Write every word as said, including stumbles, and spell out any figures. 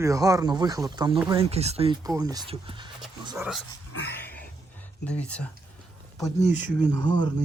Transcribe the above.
Гарно, вихлоп там новенький стоїть повністю. Ну, зараз дивіться, по дніщу він гарний.